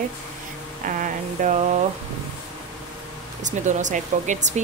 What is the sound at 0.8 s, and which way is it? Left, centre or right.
Speech, right.